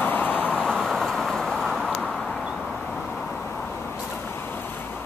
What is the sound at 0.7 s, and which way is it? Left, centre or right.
Vehicle, centre.